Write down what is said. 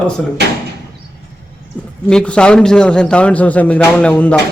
సమస్యలు. మీకు సాగునీటి సమస్య, తాగునీటి సమస్య మీ గ్రామంలో ఉందా?